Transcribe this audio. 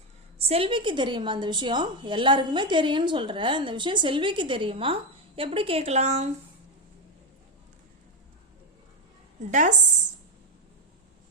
செல்விக்கு தெரியுமா அந்த விஷயம்? எல்லாருக்குமே தெரியும்னு சொல்கிற இந்த விஷயம் செல்விக்கு தெரியுமா? எப்படி கேட்கலாம்? டஸ்.